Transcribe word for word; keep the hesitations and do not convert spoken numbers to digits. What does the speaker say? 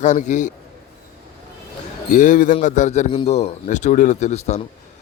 రకానికి ఏ విధంగా ధర జరిగిందో నెక్స్ట్ వీడియోలో తెలుస్తాను.